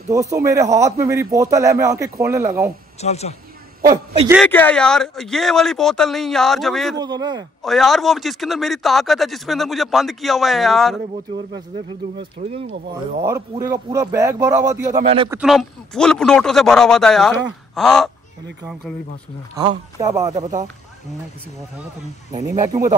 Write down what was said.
दोस्तों मेरे हाथ में मेरी बोतल है, मैं आंखें खोलने लगा हूँ। चल चल। ये क्या है यार, ये वाली बोतल नहीं यार जावेद। बोतल है? और यार वो जिसके अंदर मेरी ताकत है, जिसके अंदर मुझे बंद किया हुआ है यार। थोड़े बहुत और पैसे दे फिर दूंगा, थोड़ी दे दूंगा। यार पूरे का पूरा बैग भरा हुआ दिया था मैंने, कितना फुल नोटों से भरा हुआ था यार। अच्छा? हाँ। चल एक काम कर, मेरी बात सुना। हाँ क्या बात है बता। मैं किसी को बताएगा तो नहीं? नहीं, मैं क्यों बताऊं?